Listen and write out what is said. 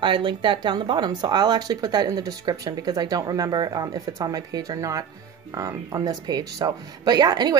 I link that down the bottom. So I'll actually put that in the description because I don't remember if it's on my page or not on this page. So, but yeah, anyway.